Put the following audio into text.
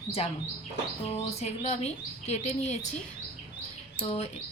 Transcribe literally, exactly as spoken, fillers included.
জামা। তো সেগুলো আমি কেটে নিয়েছি। তো।